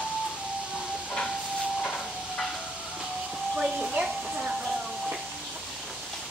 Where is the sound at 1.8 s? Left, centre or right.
Centre.